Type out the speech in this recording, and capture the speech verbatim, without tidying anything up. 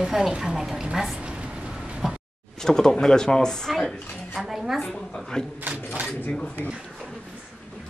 いうふうに考えております。一言お願いします。はい、頑張ります。はい。